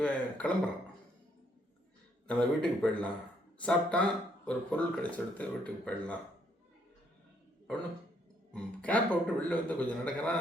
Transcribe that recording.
கிளம்புறான், நம்ம வீட்டுக்கு போயிடலாம், சாப்பிட்டான், ஒரு பொருள் கிடச்சி எடுத்து வீட்டுக்கு போயிடலாம் அப்படின்னு கேம்பை விட்டு வெளில வந்து கொஞ்சம் நடக்கிறான்.